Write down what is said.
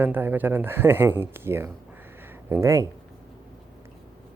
잘한다, 아이고 잘한다. 귀여워. 은가이.